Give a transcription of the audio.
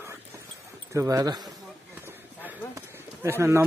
त्यो भएर यसमा।